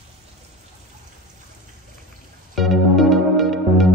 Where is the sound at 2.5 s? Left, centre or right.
Centre.